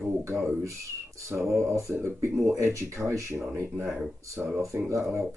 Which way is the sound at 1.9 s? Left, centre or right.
Right.